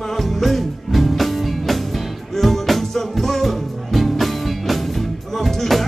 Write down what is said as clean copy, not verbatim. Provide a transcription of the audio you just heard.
Me. We're gonna do some fun. I'm up to.